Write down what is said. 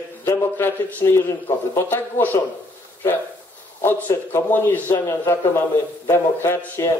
Demokratyczny i rynkowy, bo tak głoszono, że odszedł komunizm, w zamian za to mamy demokrację,